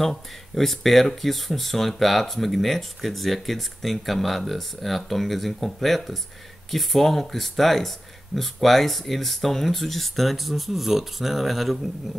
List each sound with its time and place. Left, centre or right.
0.0 s speech: centre